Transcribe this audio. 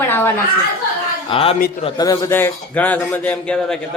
પણ આવવાના છે. હા મિત્રો, તમે બધા ઘણા સમય એમ કહેતા હતા કે.